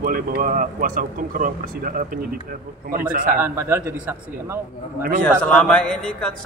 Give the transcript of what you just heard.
Boleh bawa kuasa hukum ke ruang persidangan pemeriksaan. Padahal jadi saksi. Emang ya, selama ini kan.